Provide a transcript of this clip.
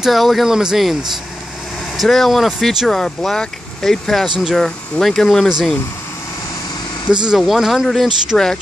To Elegant Limousines. Today I want to feature our black 8-passenger Lincoln Limousine. This is a 100-inch stretch.